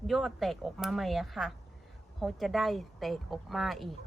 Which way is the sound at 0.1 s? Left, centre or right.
Centre.